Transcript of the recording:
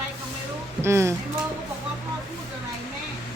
อะไรก็ไม่รู้ ไอ้โมก็บอกว่าพ่อพูดอะไรแม่